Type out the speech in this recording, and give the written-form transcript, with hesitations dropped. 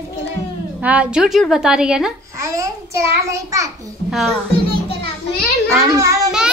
हाँ, झूठ झूठ बता रही है ना। अरे चला नहीं पाती। हाँ।